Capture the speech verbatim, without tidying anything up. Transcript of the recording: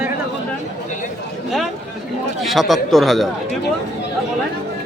সাতাত্তর হাজার।